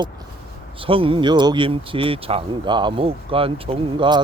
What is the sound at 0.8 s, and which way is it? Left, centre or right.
Speech, right.